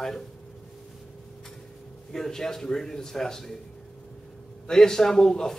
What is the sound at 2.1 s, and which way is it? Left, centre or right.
A man's voice, centre.